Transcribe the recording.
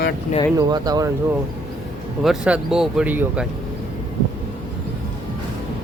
8 ને અહીંનું વાતાવરણ જો, વરસાદ બહુ પડી ગયો કાલ.